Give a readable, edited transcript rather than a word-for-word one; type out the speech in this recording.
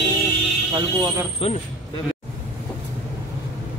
कल को अगर सुन।